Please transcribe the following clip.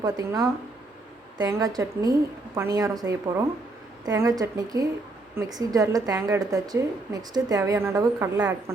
பார்த்திங்கன்னா தேங்காய் சட்னி பணியாரம் செய்ய போகிறோம். தேங்காய் சட்னிக்கு மிக்ஸி ஜாரில் தேங்காய் எடுத்தாச்சு. நெக்ஸ்ட்டு தேவையான அளவு கடலை ஆட்.